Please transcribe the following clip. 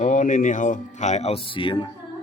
โอ้ นี่เฮาถ่ายเอาเสียง